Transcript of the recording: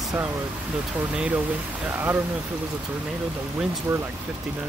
How the tornado went. I don't know if it was a tornado. The winds were like 59.